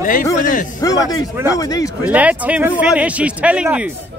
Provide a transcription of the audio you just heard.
Who are these? Who are these? Who are these Christians? Let him finish. He's telling you.